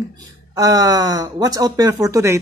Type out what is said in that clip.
Watch out pair for today.